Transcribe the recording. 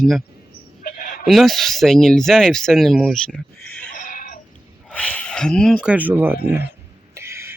У нас все нельзя і все не можна. Ну, кажу, ладно.